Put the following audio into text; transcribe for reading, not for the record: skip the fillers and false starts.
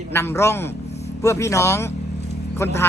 นำร่องเพื่อพี่น้อง คนไทย